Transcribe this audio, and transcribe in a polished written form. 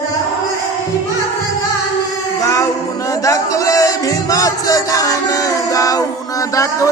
गाऊन दाखवलंय भीमाचं गाणं, गाऊन दाखवलं.